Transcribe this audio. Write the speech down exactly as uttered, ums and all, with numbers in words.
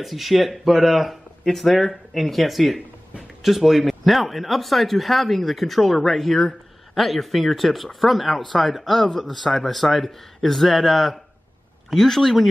See shit, but uh, it's there and you can't see it. Just believe me. Now, an upside to having the controller right here at your fingertips from outside of the side-by-side is that uh, usually when you